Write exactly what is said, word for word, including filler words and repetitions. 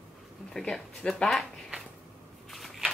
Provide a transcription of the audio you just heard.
If I get to the back.